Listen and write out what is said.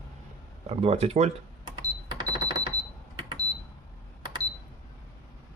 Так, 20 вольт.